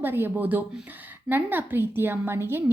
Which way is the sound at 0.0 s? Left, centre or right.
Right.